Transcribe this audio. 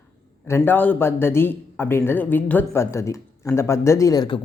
ரெண்டாவது பத்ததி அப்படின்றது வித்வத் பத்ததி. அந்த பத்ததியில்.